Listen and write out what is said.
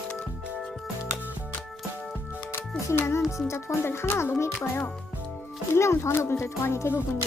보시면은 진짜 도안들 하나하나 너무 이뻐요. 유명 도안어분들 도안이 대부분이에요.